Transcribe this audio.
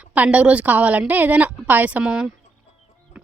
పండగ రోజు కావాలంటే ఏదైనా పాయసము.